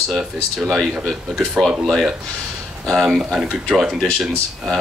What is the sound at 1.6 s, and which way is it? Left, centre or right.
Speech, centre.